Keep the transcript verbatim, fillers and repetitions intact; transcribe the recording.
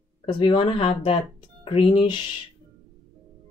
'Cause we wanna have that greenish.